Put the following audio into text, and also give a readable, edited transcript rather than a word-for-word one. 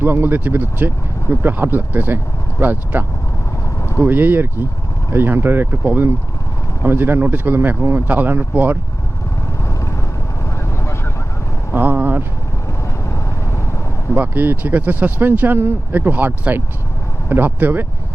দু আঙুল দিয়ে চেপে দিচ্ছে, একটু হার্ড লাগতেছে ক্লাচটা। তো এই আর কি, এই হান্টারের একটু প্রবলেম আমি যেটা নোটিস করলাম এখন চালানোর পর। আর বাকি ঠিক আছে, সাসপেনশন একটু হার্ড সাইড, এটা ভাবতে হবে।